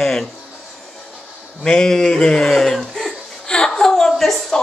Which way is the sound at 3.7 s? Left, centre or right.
Centre.